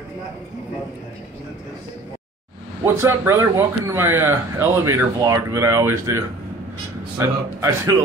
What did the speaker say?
What's up, brother? Welcome to my elevator vlog that I always do. I do a